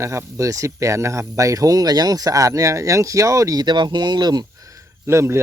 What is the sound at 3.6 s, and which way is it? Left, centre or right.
Speech, right.